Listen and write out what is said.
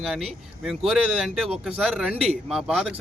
కానీ మేము కోరేది అంటే ఒక్కసారి రండి, మా బాధకు.